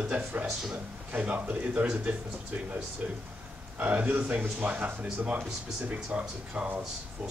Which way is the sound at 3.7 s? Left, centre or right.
Right.